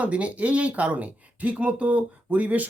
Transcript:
দিনে এই এই কারণে ঠিকমতো পরিবেশ।